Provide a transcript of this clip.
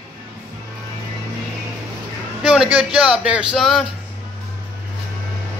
Doing a good job there, son.